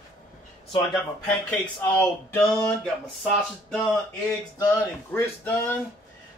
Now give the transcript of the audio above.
So I got my pancakes all done, got my sausage done, eggs done, and grits done.